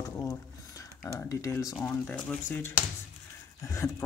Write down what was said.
Or details on their website. The